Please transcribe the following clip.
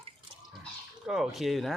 ก็โอเคอยู่นะ